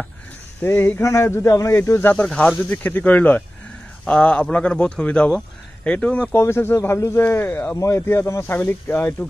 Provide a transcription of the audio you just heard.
তে সেইকাৰণে যদি আপোনালোকে এইটো জাতৰ ঘাঁহৰ যদি খেতি কৰি লয়, আপোনাৰ কাৰণে বহুত সুবিধা হ'ব। সেইটো মই ক'ব বিচাৰিছোঁ। ভাবিলোঁ যে মই এতিয়া তোমাৰ ছাগলীক এইটো।